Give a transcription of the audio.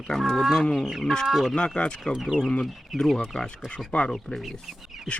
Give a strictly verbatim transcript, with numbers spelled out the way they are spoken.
Там в одному мішку одна качка, в другому друга качка, що пару привіз. І